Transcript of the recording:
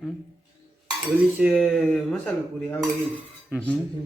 ઓલી છે મસાલા પૂરી આવે એ.